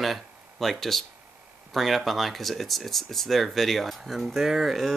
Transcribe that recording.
Gonna like just bring it up online because it's their video. And there